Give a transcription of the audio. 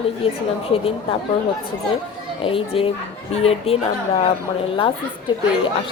গিয়েছিলাম সেদিন। তারপর হচ্ছে যে এই যে বিয়ের দিন আমরা মানে লাস্ট স্টেপে।